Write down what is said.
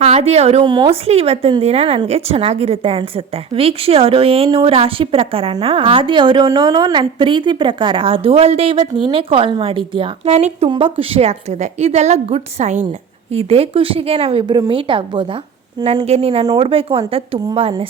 ಆದಿ ಅವರು, ಮೋಸ್ಟ್ಲಿ ಇವತ್ತಿನ ದಿನ ನನಗೆ ಚೆನ್ನಾಗಿರುತ್ತೆ ಅನ್ಸುತ್ತೆ. ವೀಕ್ಷಿ ಅವರು, ಏನು ರಾಶಿ ಪ್ರಕಾರನ? ಆದಿ ಅವರು, ನೋ ನೋ, ನನ್ನ ಪ್ರೀತಿ ಪ್ರಕಾರ. ಅದು ಅಲ್ಲದೆ ಇವತ್ತು ನೀನೇ ಕಾಲ್ ಮಾಡಿದ್ಯಾ, ನನಗೆ ತುಂಬಾ ಖುಷಿ ಆಗ್ತಿದೆ. ಇದೆಲ್ಲ ಗುಡ್ ಸೈನ್. ಇದೇ ಖುಷಿಗೆ ನಾವಿಬ್ರು ಮೀಟ್ ಆಗ್ಬೋದಾ? ನನಗೆ ನಿನ್ನ ನೋಡಬೇಕು ಅಂತ ತುಂಬಾ ಅನ್ನಿಸ್ತಿದೆ.